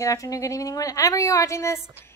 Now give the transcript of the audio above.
Good afternoon, good evening, whenever you're watching this.